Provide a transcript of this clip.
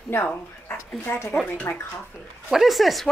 No. In fact, I gotta make my coffee. What is this?